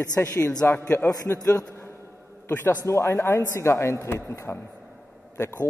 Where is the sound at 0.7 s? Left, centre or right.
Left.